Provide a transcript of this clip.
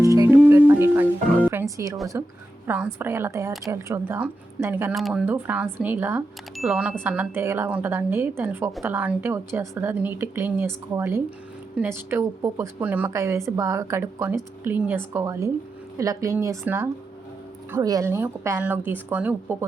Straight to plate 2024. Friends, ఈరోజు prawns fry ఎలా తయారు చేయాలో చూద్దాం. దానికన్నా ముందు ప్రాన్స్ని ఇలా లోన ఒక సన్న తీగలా ఉంటుందండి, దాన్ని ఫోక్తలా అంటే వచ్చేస్తుంది. అది నీట్గా క్లీన్ చేసుకోవాలి. నెక్స్ట్ ఉప్పు, పసుపు, నిమ్మకాయ వేసి బాగా కడుక్కొని క్లీన్ చేసుకోవాలి. ఇలా క్లీన్ చేసిన రొయ్యల్ని ఒక ప్యాన్లోకి తీసుకొని ఉప్పు.